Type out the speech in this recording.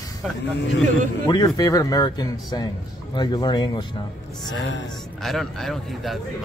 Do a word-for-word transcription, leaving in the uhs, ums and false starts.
What are your favorite American sayings? Well, you're learning English now. Sayings? I don't. I don't hear that.